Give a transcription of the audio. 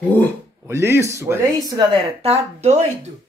Olha isso, galera. Olha isso, galera. Tá doido.